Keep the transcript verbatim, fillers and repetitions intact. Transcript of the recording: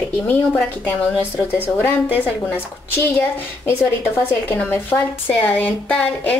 Y mío. Por aquí tenemos nuestros desodorantes, algunas cuchillas, mi suerito facial que no me falta, seda dental.